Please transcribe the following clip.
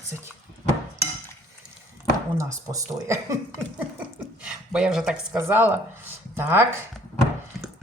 У нас постоє. Бо я вже так сказала. Так.